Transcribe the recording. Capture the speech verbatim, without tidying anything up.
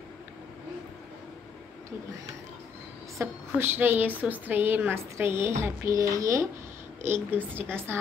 ठीक है, सब खुश रहिए, स्वस्थ रहिए, मस्त रहिए, हैप्पी रहिए, एक दूसरे का साथ।